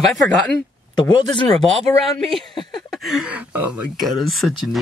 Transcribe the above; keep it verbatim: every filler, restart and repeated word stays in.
Have I forgotten? The world doesn't revolve around me? Oh my god, I'm such an